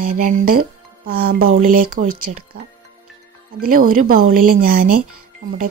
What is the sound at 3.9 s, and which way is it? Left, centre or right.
A woman's voice, right.